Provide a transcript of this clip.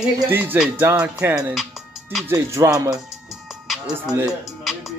DJ Don Cannon, DJ Drama. It's lit.